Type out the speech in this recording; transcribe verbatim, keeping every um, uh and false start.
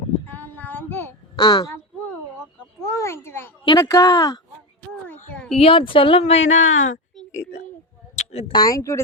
நான் வந்து ஆ. நான் பூ பூ வாங்கிட்டுவேன். எனக்கா? பூ வாங்கிட்டுவேன். ஐயோ, சொல்ல மைனா, thank you.